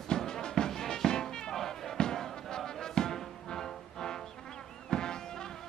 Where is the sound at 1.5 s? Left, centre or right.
Centre.